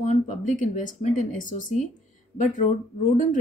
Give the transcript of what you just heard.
On public investment in SOC, but Rodham.